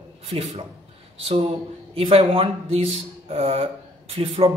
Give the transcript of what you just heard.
flip-flop. So if I want this flip-flop